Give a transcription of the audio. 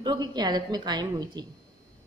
की क़यादत में कायम हुई थी।